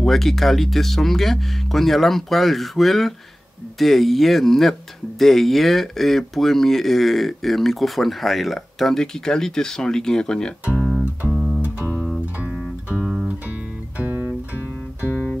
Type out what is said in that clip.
Ou wè ki kalite son m gen? Kounye a la m pral jwe l dèyè nèt, dèyè premye mikwofòn high la. Tande ki kalite son li genyen kounye a.